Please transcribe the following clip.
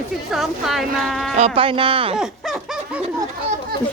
12 ปลายมา เออ ไปหน้า